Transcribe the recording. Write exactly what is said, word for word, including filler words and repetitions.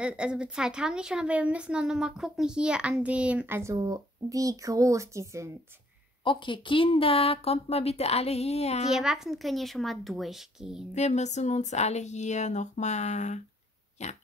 Also bezahlt haben die schon, aber wir müssen noch mal gucken hier an dem, also wie groß die sind. Okay, Kinder, kommt mal bitte alle her. Die Erwachsenen können hier schon mal durchgehen. Wir müssen uns alle hier nochmal, ja,